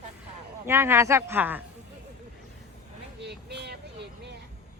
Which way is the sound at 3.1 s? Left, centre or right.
Right.